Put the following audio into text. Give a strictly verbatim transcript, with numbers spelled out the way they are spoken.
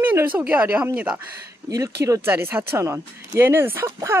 을 소개하려 합니다. 일 킬로그램짜리 사천 원. 얘는 석화.